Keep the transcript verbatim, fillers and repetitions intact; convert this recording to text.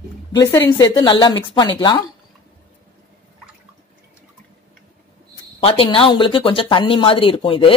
Glycerin சேர்த்து நல்லா mix பண்ணிக்கலாம். பாத்தீங்கன்னா உங்களுக்கு கொஞ்சம் தண்ணி மாதிரி இருக்கும் இது.